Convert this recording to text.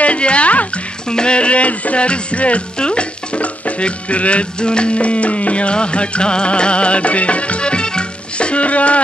जा मेरे सर से तू फिक्र दुनिया हटा दे।